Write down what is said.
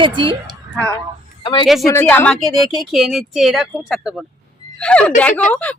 হ্যাঁ, এসেছি, আমাকে রেখে খেয়ে নিচ্ছে, এরা খুব স্বার্থপর। দেখো।